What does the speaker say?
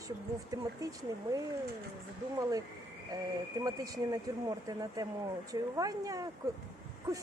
Щоб був тематичний, ми задумали тематичні натюрморти на тему чаювання.